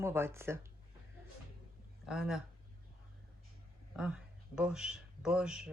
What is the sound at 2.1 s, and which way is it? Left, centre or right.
Speech, centre.